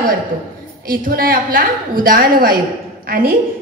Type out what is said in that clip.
इथून आहे आपला उदान वायू आणि.